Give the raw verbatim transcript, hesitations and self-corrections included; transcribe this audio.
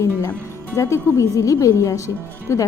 নিলাম, যাতে খুব ইজিলি বেরিয়ে আসে। তো।